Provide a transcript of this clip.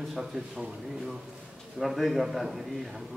सचेत छौँ भने यो गर्दै गर्दाखेरि हाम्रो।